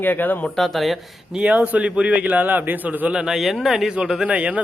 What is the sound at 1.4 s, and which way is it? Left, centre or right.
A man's voice, right.